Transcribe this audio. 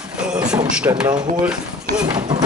Vom Ständer holen.